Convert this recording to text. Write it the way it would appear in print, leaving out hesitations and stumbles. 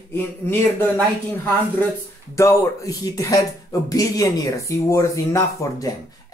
In near the 1900s, though, he had a billionaires, he was enough for them.